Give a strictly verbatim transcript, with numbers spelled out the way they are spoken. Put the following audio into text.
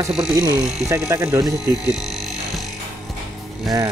Seperti ini, bisa kita kendoni sedikit. Nah.